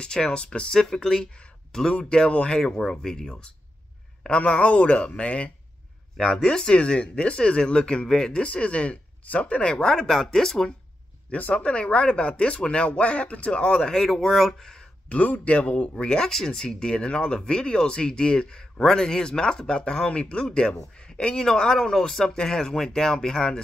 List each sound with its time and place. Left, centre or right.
0.0 s speech: centre
2.6 s speech: centre
6.1 s speech: centre
11.2 s speech: left
13.9 s speech: centre
15.0 s speech: left; by 23.6 s centre